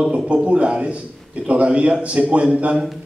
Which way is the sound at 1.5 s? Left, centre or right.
Right.